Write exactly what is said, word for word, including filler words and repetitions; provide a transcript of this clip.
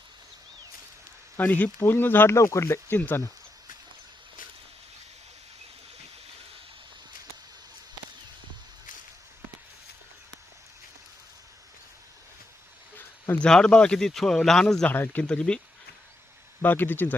आणि ही पूर्ण झाड लवकरलंय चिंचानं. आणि झाड बघा किती छो लहानच झाड आहे, आणखीन तरी बी बघा किती चिंच.